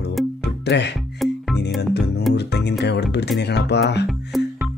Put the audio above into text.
ಬಿಟ್ರೆ ನಿನಗಂತೂ 100 ತೆಂಗಿನಕಾಯಿ ಹೊಡೆದ್ಬಿಡ್ತೀನಿ ಕಣಪ್ಪ.